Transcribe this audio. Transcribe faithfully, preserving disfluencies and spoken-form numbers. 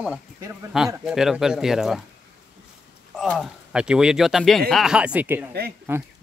Ah, piedra, papel, tijera, va. Aquí voy a ir yo también. Ah, así que. Ah.